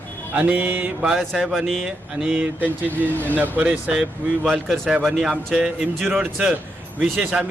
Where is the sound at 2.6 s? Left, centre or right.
Right.